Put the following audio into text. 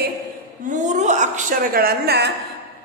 ಮೂರು ಅಕ್ಷರಗಳನ್ನ.